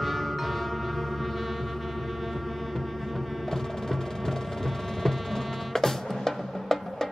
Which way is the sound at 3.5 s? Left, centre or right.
Centre.